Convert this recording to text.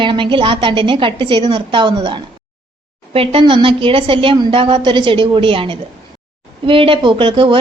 വേണമെങ്കിൽ ആ തണ്ടിനെ കട്ട് ചെയ്ത് നിർത്താവുന്നതാണ്. പെട്ടെന്നൊന്നും കീടശല്യം ഉണ്ടാകാത്തൊരു ചെടി കൂടിയാണിത്. ഇവയുടെ പൂക്കൾക്ക്.